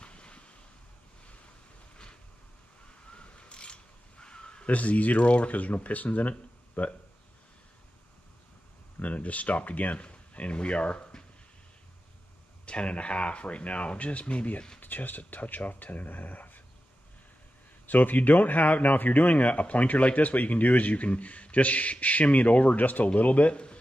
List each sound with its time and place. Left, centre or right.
0.0 s a sound: left
3.1 s a sound: left
4.6 s speech: left
9.0 s speech: left
12.6 s speech: left
14.8 s speech: left
17.8 s speech: left